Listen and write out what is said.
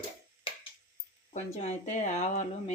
కొంచెం అయితే ఆవాలు.